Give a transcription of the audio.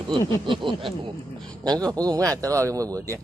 Yang ko ngata lo mo buat ya.